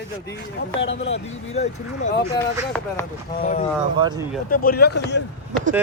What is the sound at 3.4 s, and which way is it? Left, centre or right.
Speech, centre.